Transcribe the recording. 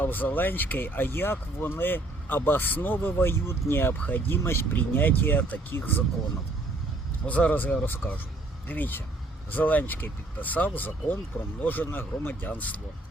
Зеленський, а як вони обосновывают необходимость принятия таких законов? О, зараз я розкажу. Дивіться, Зеленський підписав закон про множене громадянство.